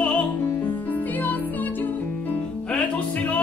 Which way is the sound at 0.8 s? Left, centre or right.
Left.